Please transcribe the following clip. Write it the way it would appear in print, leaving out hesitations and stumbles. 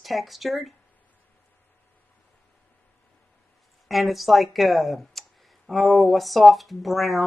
Textured. And it's like a soft brown.